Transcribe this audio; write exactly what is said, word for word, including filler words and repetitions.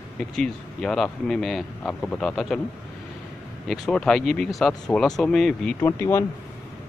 एक चीज़ यार आखिर में मैं आपको बताता चलूँ, एक सौ अट्ठाईस जी बी के साथ सोलह सौ में V twenty one.